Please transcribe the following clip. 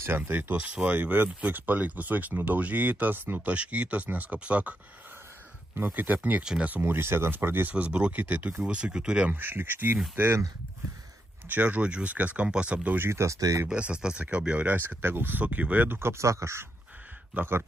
Sen, tai tuos va į vidų toks palikt visoks nudaužytas, nutaškytas, nes, kaip sak, nu, kitaip niek čia nesumūrysi, jeigu pradės vis brokyt, tai tokių visokių turim šlykštynių ten. Čia, žodžiu, viskas kampas apdaužytas, tai visas tas, sakiau, bjauriausia, kad tegul suk į vidų, kaip sak, aš dar.